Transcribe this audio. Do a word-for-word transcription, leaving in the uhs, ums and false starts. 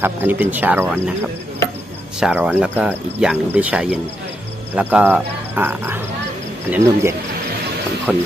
ครับ อันนี้เป็นชาร้อนนะครับ ชาร้อนแล้วก็อีกอย่างหนึ่งเป็นชาเย็น แล้วก็อ่า อันนี้นมเย็น คน